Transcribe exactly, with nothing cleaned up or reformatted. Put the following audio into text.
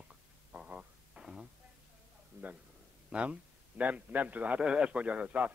Aha. Aha. Nem. Nem? Nem, nem tudom, hát ezt mondja, hogy száz.